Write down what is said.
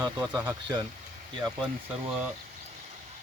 महत्त्वाचा हा क्षण की आपण सर्व.